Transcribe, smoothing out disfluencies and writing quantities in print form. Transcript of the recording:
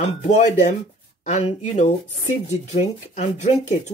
And boil them and, you know, sip the drink and drink it.